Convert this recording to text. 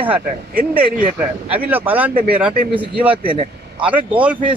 එහාට එන්න එළියට ඇවිල්ලා බලන්න මේ රටේ මිනිස්සු ජීවත් වෙන්නේ. අර ගෝල් ෆේස්.